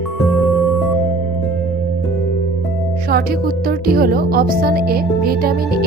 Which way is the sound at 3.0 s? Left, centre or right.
Centre.